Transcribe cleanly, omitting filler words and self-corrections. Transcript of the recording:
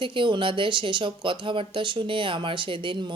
থেকে ওনাদের সেসব কথাবার্তা শুনে আমার সেদিন।